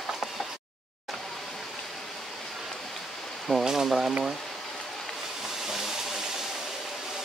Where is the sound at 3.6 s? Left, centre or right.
Centre.